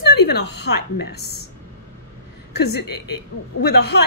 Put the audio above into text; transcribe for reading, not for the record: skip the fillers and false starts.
Not even a hot mess. Because with a hot